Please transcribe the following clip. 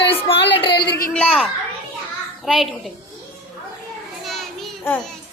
Small letter எழுதிருக்கீங்களா? Right குட்டி. ஆ.